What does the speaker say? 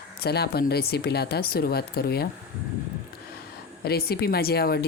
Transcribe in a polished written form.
चला आपण रेसिपीला आता सुरुवात करूया. रेसिपी माझी आवडली.